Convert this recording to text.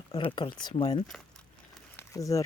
Рекордсмен. За.